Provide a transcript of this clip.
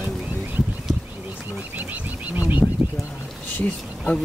Oh my God. She's over.